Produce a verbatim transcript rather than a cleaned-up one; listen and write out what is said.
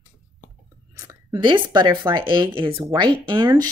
This butterfly egg is white and